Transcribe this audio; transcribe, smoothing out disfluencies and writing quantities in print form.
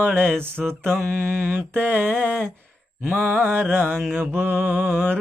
ᱥᱩᱛᱟᱹᱢ ᱛᱮ ᱢᱟᱨᱟᱝ ᱵᱩᱨᱩ᱾